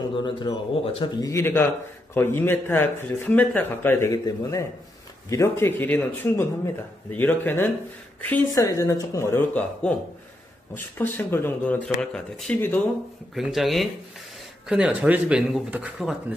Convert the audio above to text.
정도는 들어가고, 어차피 이 길이가 거의 2m, 90, 3m 가까이 되기 때문에 이렇게 길이는 충분합니다. 근데 이렇게는 퀸 사이즈는 조금 어려울 것 같고 슈퍼 싱글 정도는 들어갈 것 같아요. TV도 굉장히 크네요. 저희 집에 있는 것보다 클 것 같은데.